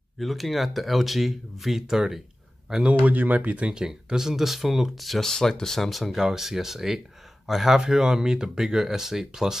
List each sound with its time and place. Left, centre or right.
0.2 s speech: centre
2.7 s speech: centre
3.1 s speech: right; by 9.6 s centre